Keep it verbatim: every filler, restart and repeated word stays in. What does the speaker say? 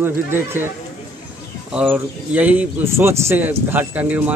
में भी देखे और यही सोच से घाट का निर्माण।